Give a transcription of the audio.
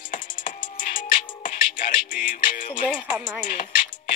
Gotta be real. Today Hermione.